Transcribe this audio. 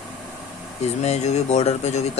इसमें जो भी बॉर्डर पे जो भी।